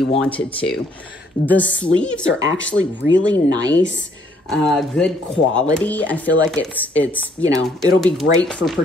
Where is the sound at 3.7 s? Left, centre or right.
Left.